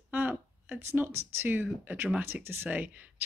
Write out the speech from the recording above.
It's not too dramatic to say.